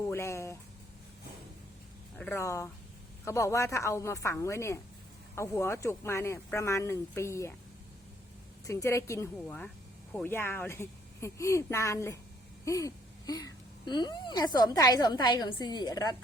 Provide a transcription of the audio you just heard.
แล รอ เขาบอกว่าถ้าเอามาฝังไว้เนี่ย เอาหัวจุกมาเนี่ย ประมาณ1 ปีอะ ถึงจะได้กินหัว โหยาวเลย นานเลย สวมไทยสวมไทยของสิริรัตน์